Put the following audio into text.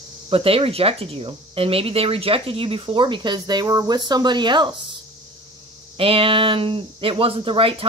But they rejected you. And maybe they rejected you before because they were with somebody else. And it wasn't the right time.